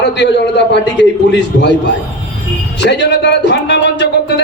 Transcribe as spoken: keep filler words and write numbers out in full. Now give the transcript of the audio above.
ভারতীয় জনতা পার্টিকে এই পুলিশ ভয় পায়, সেই জন্য তারা ধর্ণা মঞ্চ করতে।